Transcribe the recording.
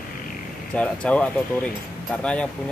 jarak jauh atau touring, karena yang punya.